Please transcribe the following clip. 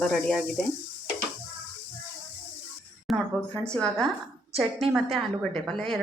ರೆಡಿಯಾಗಿದೆ. ನೋಡ್ಬೋದು ಫ್ರೆಂಡ್ಸ್, ಇವಾಗ ಚಟ್ನಿ ಮತ್ತು ಆಲೂಗಡ್ಡೆ ಪಲ್ಯ.